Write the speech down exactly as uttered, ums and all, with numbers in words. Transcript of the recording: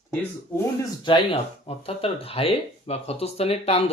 His wound is drying up, অর্থাৎ তার ঘায়ে বা ক্ষতস্থানে টান।